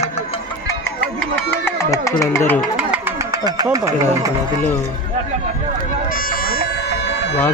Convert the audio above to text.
భక్తులందరూ ఇక్కడ నదిలో.